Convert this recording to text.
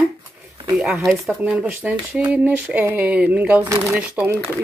E a Raíssa tá comendo bastante mingauzinho de Neston.